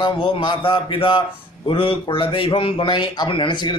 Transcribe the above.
ஓம் மாதா பிதா குரு குல தெய்வம் துணை அப்படின்னு நினச்சிக்கிட்டு.